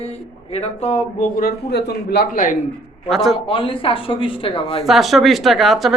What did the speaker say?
এটা তো বগুড়ার পুরাতন ব্লাড লাইন। আচ্ছা। অনলি 420 টাকা ভাই। 420 টাকা। আচ্ছা।